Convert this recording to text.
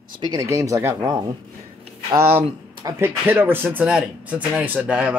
Speaking of games I got wrong, I picked Pitt over Cincinnati. Cincinnati said I have